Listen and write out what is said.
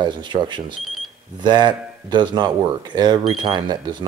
Instructions. That does not work. Every time that does